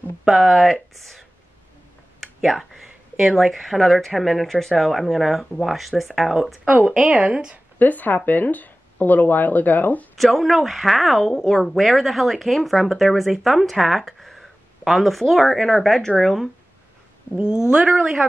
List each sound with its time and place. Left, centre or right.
0.2 s a woman's voice: centre
0.5 s a woman's voice: centre
2.4 s a woman's voice: centre
6.6 s a woman's voice: right
6.9 s a woman's voice: centre
7.8 s speech: left
10.1 s a woman's voice: centre
17.6 s a woman's voice: centre